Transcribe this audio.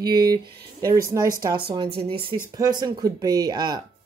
You, there is no star signs in this. This person could be